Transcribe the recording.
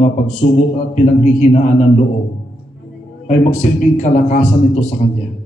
Pagsubok at pinanghihinaan ng loob ay magsilbing kalakasan ito sa kanya.